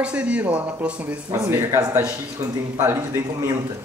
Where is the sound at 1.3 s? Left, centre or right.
Right.